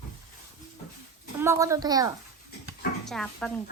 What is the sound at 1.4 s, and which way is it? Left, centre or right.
Speech, centre.